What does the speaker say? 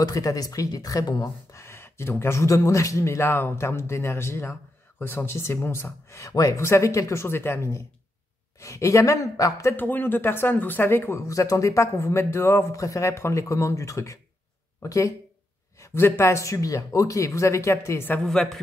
Votre état d'esprit, il est très bon. Hein. Dis donc, hein, je vous donne mon avis, mais là, en termes d'énergie, là, ressenti, c'est bon, ça. Ouais, vous savez que quelque chose est terminé. Et il y a même, alors peut-être pour une ou deux personnes, vous savez que vous attendez pas qu'on vous mette dehors, vous préférez prendre les commandes du truc. Ok? Vous n'êtes pas à subir. Ok, vous avez capté, ça vous va plus.